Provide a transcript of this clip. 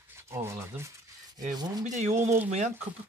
Ovaladım. Bunun bir de yoğun olmayan köpük.